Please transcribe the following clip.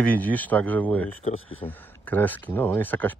Widzisz, także wujek. Już kreski są. Kreski, no jest jakaś.